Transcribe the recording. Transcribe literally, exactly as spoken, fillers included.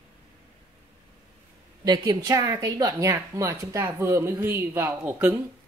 Để kiểm tra cái đoạn nhạc mà chúng ta vừa mới ghi vào ổ cứng.